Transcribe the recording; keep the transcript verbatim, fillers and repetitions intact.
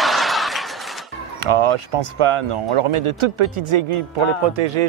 Oh, je pense pas, non. On leur met de toutes petites aiguilles pour ah. les protéger.